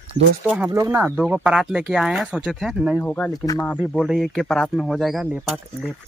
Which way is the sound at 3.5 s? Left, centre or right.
Centre.